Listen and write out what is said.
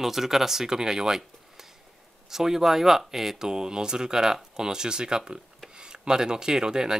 ノズルから吸い込みが弱い。そういう場合は、ノズルからこの注水カップまでの経路で何